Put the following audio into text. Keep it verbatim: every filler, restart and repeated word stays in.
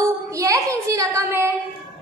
ये एक हिंसी रकम है।